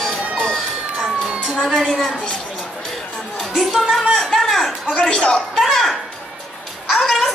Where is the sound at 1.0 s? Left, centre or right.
Centre.